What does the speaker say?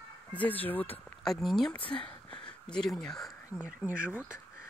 Здесь живут одни немцы, в деревнях не живут.